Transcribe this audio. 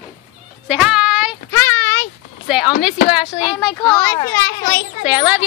Say hi. Hi. Say, I'll miss you, Ashley. Hey, my car. I'll miss you, Ashley. Say, I love you.